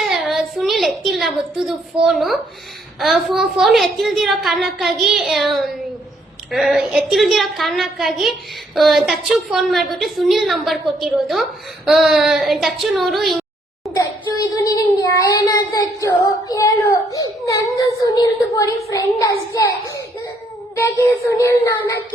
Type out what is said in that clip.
Sunil ಎತ್ತಿಲ್ಲ ಮುತ್ತುದು phone. Phone ಎತ್ತಿಲ್ದಿರೋ ಕಾರಣಕ್ಕಾಗಿ Dachu phone ಮಾಡಿಬಿಟ್ಟು Sunil number ಕೊಟ್ಟಿರೋದು. ದಚ್ಚು ನೋಡು. ದಚ್ಚು, ಇದು ನಿನಗೆ ನ್ಯಾಯನ ದಚ್ಚು? ಹೇಳು. ನಂದು ಸುನಿಲ್ದು ಬರೀ ಫ್ರೆಂಡ್ ಅಷ್ಟೇ. ಬೇಕಿದ್ರೆ ಸುನಿಲ್ ನಾನ.